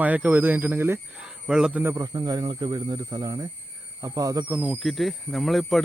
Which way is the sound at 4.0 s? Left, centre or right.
Right.